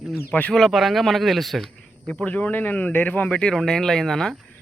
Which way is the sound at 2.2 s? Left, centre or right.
Left.